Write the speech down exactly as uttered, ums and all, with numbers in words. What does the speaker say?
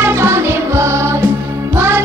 Only one. One.